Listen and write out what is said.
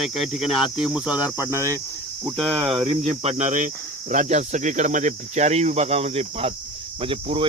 आहे, काही ठिकाणी अति मुसळधार पडणार आहे, कुठं रिमझिम पडणार आहे. राज्यात सगळीकडे म्हणजे चारही विभागामध्ये पाच म्हणजे पूर्व.